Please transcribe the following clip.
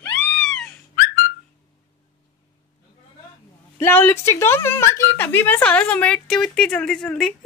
लाओ लिपस्टिक दो मम्मा की, तभी मैं सारा समेटती हूँ इतनी जल्दी जल्दी।